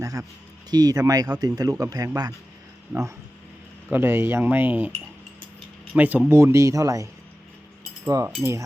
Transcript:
นะครับ ที่ทำไมเขาถึงทะลุกำแพงบ้าน เนาะ ก็เลยยังไม่สมบูรณ์ดีเท่าไหร่ ก็นี่ครับ